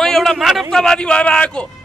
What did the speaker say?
म एउटा मानवतावादी भएर आएको।